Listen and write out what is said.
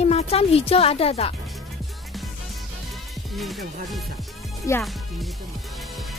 Macam hijau ada tak? Ini macam haris ah. Ya. Ini macam.